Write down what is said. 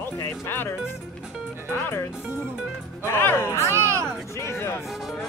Okay, patterns. Patterns. Patterns! Jesus.